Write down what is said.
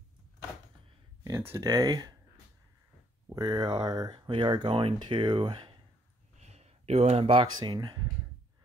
And today we are going to do an unboxing.